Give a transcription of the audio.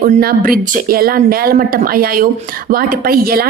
ఉన్న బ్రిడ్జ్ ఎలా నేలమట్టం అయ్యాయో, వాటిపై ఎలా